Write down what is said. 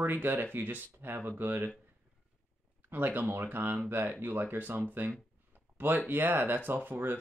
Pretty good if you just have a good, like, emoticon that you like or something. But yeah, that's all for